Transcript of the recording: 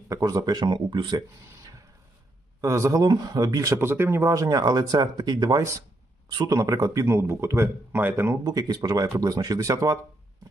Також запишемо у плюси. Загалом більше позитивні враження, але це такий девайс суто, наприклад, під ноутбук. От ви маєте ноутбук, який споживає приблизно 60 Вт.